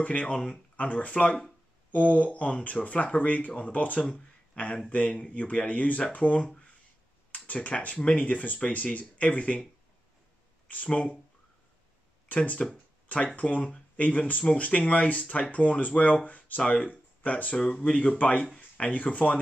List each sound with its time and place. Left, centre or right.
0.0 s speech: left
4.1 s a sound: left
4.9 s speech: left
6.4 s speech: left
7.3 s speech: left
12.3 s speech: left
17.6 s speech: left